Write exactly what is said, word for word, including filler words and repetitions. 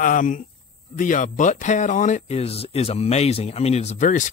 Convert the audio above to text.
Um, the uh, butt pad on it is, is amazing. I mean, it is very